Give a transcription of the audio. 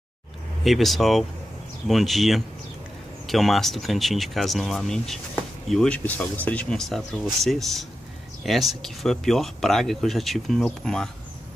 Ei pessoal, bom dia. Aqui é o Márcio do Cantinho de Casa novamente. E hoje, pessoal, gostaria de mostrar para vocês essa que foi a pior praga que eu já tive no meu pomar.